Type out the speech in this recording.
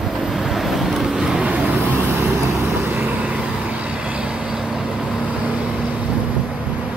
(no speech)